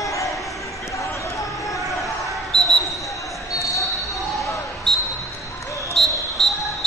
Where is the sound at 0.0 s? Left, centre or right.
Left.